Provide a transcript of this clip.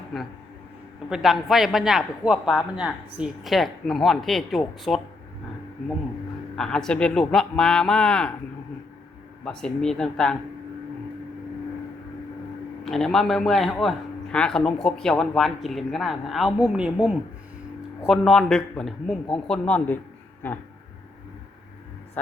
นะ ไปดังไฟมันยาก ไปคั่วปลามันยาก สีกแคกน้ำร้อนเทโจกสด มุมอาหารสำเร็จรูปเนาะ มาม่า บะเส้นหมี่ต่างๆ อันนี้มาเมื่อยๆ โอ้ย หาขนมขบเคี้ยวหวานๆ กินเล่นก็น่า เอามุมนี่มุมคนนอนดึกบัดนี้ มุมของคนนอนดึกนะ